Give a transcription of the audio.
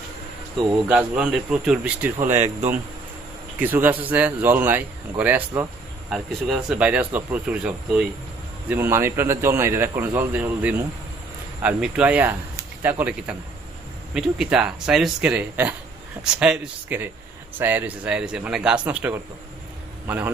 তো গাছগুলো প্রচুর বৃষ্টির ফলে একদম কিছু গাছ আছে জল নাই, ঘরে আসলো, আর কিছু গাছ আছে বাইরে আসলো প্রচুর জল। তো ওই যেমন মানি প্লান্টের জল নাই, এটা কোনো জল দিয়ে জল দিমু। আর মিটু আয়া কিতা করে কিতা না, মিটু কিতা সাইরুস কেরে সাইরুস কেরে সাইরুসে সাইরুসে মানে গাছ নষ্ট করতো মানে।